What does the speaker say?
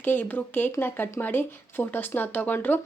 ಇಬ್ಬರು ಕೇಕ್ನ ಕಟ್ ಮಾಡಿ ಫೋಟೋಸ್ನ ತಗೊಂಡ್ರು.